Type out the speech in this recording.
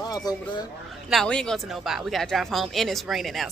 Over there. No, we ain't going to no bar. We got to drive home, and it's raining out.